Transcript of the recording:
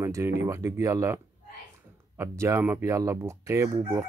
Xamante ne nii wax dëgg Yàlla, ab jaamab Yàlla bu xeebu boo.